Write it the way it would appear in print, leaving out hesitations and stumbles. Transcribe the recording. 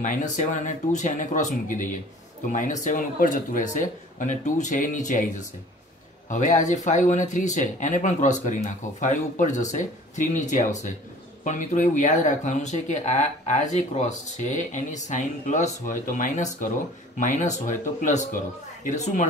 -7 અને 2 છે એને ક્રોસ મૂકી દઈએ તો -7 ઉપર જતું રહેશે અને 2 છે એ નીચે આવી જશે. હવે આ જે 5 અને 3 છે એને પણ ક્રોસ કરી નાખો, 5 ઉપર જશે, 3 નીચે આવશે. પણ મિત્રો, એવું યાદ રાખવાનું છે કે આ જે ક્રોસ છે એની સાઇન પ્લસ હોય તો માઇનસ કરો, માઇનસ હોય તો પ્લસ કરો. એટલે શું મળશે?